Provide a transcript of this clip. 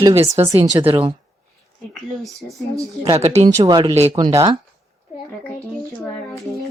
విశ్వసించుదురు? ఇట్లు విశ్వసించుదురు? ప్రకటించువాడు లేకుండా. ప్రకటించువాడు.